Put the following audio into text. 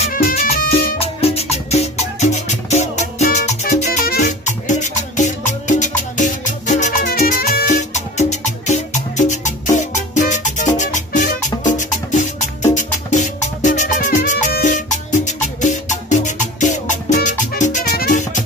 (no speech)